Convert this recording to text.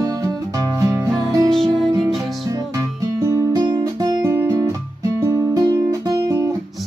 Are you shining just for me?